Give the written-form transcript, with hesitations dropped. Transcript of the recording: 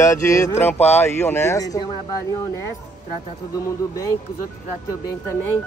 De trampar aí, honesto. Vender uma balinha honesta, tratar todo mundo bem, que os outros tratem eu bem também.